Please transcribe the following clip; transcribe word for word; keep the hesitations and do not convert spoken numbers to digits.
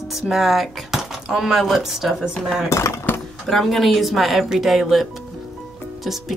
It's MAC. All my lip stuff is MAC. But I'm gonna use my everyday lip just because.